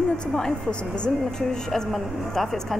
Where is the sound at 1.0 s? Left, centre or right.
Centre.